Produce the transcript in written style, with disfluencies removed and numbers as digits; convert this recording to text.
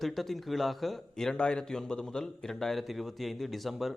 திட்டத்தின் கீழாக 2009 முதல் 2025 டிசம்பர்